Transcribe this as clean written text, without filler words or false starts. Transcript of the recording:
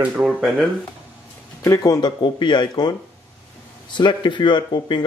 Control panel, click on the copy icon. Select if you are copying.